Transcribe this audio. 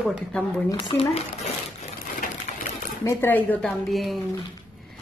Porque están buenísimas. Me he traído también